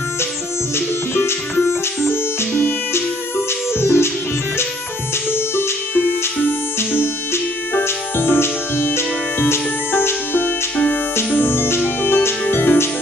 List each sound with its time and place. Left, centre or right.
0.7 s music: left
5.3 s music: left
7.7 s music: left